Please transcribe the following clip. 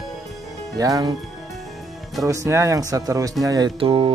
Yang seterusnya yaitu